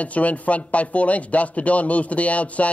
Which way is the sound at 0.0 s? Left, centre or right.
Left.